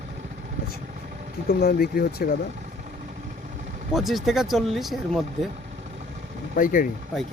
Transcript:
আচ্ছা, কী কম দামে বিক্রি হচ্ছে গাঁদা? 25 থেকে 40 এর মধ্যে। পাইকারি? পাইকারি।